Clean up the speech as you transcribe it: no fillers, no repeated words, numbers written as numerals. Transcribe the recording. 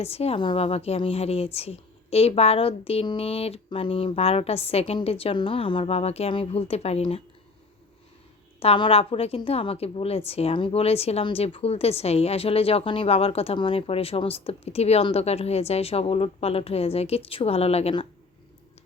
আমার বাবাকে আমি হারিয়েছি। এই 12 দিনের মানে 12টা সেকেন্ডের জন্য আমার বাবাকে আমি ভুলতে পারি না। তা আমার আপুরা কিন্তু আমাকে বলেছে, আমি বলেছিলাম যে ভুলতে চাই। আসলে যখনই বাবার কথা মনে পড়ে সমস্ত পৃথিবী অন্ধকার হয়ে যায়, সব ওলট পালট হয়ে যায়, কিচ্ছু ভালো লাগে না।